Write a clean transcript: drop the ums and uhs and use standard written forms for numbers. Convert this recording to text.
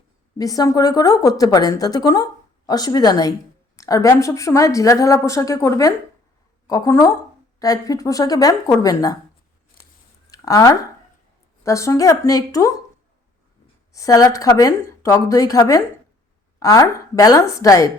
বিশ্রাম করে করেও করতে পারেন, তাতে কোনো অসুবিধা নাই। আর ব্যায়াম সবসময় ঢিলাঢালা পোশাকে করবেন, কখনো টাইট ফিট পোশাকে ব্যায়াম করবেন না। আর তার সঙ্গে আপনি একটু স্যালাড খাবেন, টক দই খাবেন আর ব্যালান্স ডায়েট।